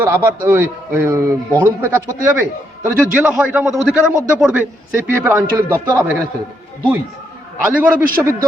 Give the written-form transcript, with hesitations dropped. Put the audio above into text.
আবার ওই বহরমপুরে কাজ করতে যাবে? তাহলে যদি জেলা হয়, এটা আমাদের অধিকারের মধ্যে পড়বে, সেই পিএফের আঞ্চলিক দপ্তর আবার এখানে ফেরবে। দুই, আলিগড় বিশ্ববিদ্যালয়।